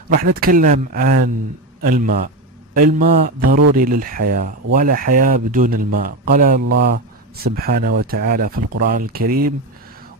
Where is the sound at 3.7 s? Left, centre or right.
Right.